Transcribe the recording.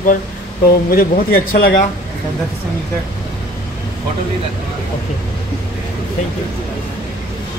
पर तो मुझे बहुत ही अच्छा लगा श्रद्धा से मिलकर। फोटो भी। Okay, thank you.